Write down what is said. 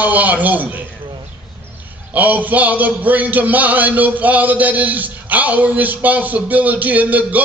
Art holy. Oh, Father, bring to mind, oh, Father, that it is our responsibility and the